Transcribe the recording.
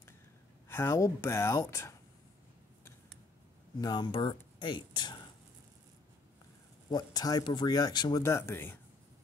How about number 8? What type of reaction would that be?